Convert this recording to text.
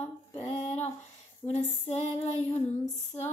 Però una stella io non so.